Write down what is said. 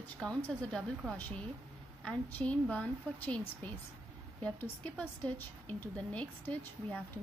Which counts as a double crochet, and chain 1 for chain space. We have to skip a stitch. Into the next stitch we have to